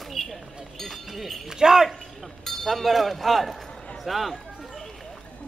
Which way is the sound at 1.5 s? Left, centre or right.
Centre.